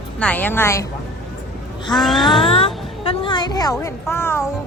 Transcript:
ไหนยังไง ฮะ นั่นไงแถวเห็นเปล่า